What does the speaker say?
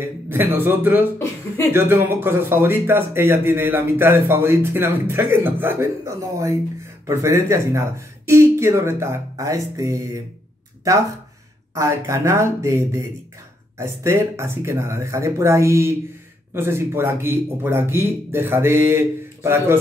De nosotros. Yo tengo cosas favoritas, ella tiene la mitad de favoritas y la mitad que no saben, no hay preferencias y nada. Y quiero retar a este tag al canal de Derica, a Esther, así que nada, dejaré por ahí, no sé si por aquí o por aquí, dejaré para que os